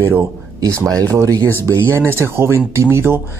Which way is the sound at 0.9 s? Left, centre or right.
Right.